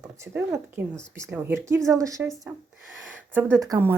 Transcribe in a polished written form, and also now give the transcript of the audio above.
Процідила, такий у нас після огірків залишився. Це буде така.